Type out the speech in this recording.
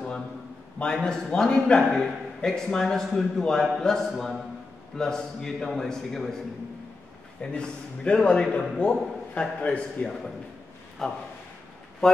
1 minus 1 in bracket x minus 2 into y plus 1 plus ये term वैसे के वैसे लेंगे, यानी मिडल वाले टर्म को फैक्टराइज किया अपन ने। अब।